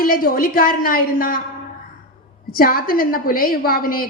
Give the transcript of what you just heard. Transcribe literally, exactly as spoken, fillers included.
ജോലിക്കാരനായിരുന്ന ചാത്തൻ എന്ന പുലയ യുവാവിനെ.